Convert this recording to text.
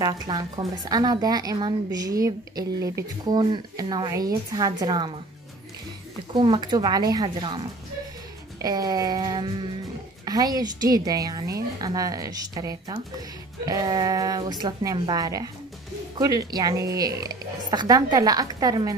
لانكوم، بس أنا دائما بجيب اللي بتكون نوعيتها دراما، بيكون مكتوب عليها دراما. هاي جديدة يعني أنا اشتريتها، وصلتني امبارح. كل يعني استخدمتها لأكثر من.